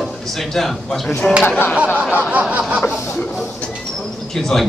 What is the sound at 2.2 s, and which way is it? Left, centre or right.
Snicker, right.